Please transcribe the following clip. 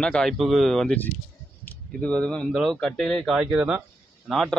காய்ப்பு வந்துடுச்சு. இது வந்து இந்த அளவு கட்டையிலே காய்க்கிறது தான் நாட்டு.